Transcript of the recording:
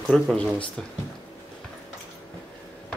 Открой, пожалуйста.